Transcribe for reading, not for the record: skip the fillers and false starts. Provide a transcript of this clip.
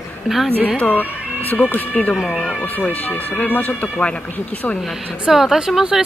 まあね。ずっとすごくスピードも遅いし、それもちょっと怖い。なんか引きそうになっちゃう。そう、私もそれ。